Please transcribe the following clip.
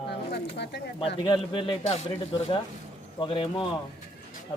మధ్యగారుల పేర్లు అయితే అబ్బిరెడ్డి దుర్గా, ఒకరేమో.